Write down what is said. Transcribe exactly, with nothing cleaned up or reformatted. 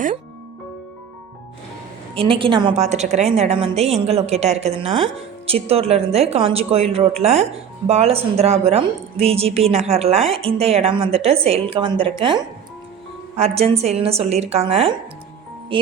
இன்றைக்கி நம்ம பார்த்துட்ருக்கிற இந்த இடம் வந்து எங்கே லொக்கேட்டாக இருக்குதுன்னா, சித்தூர்லேருந்து காஞ்சி கோயில் ரோட்டில் பாலசுந்தராபுரம் விஜிபி நகரில் இந்த இடம் வந்துட்டு சேலுக்கு வந்திருக்கு. அர்ஜென்ட் சேல்னு சொல்லியிருக்காங்க.